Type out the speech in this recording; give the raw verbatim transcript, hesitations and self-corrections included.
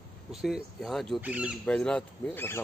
उसे यहाँ ज्योतिर्लिंग बैजनाथ में रखना।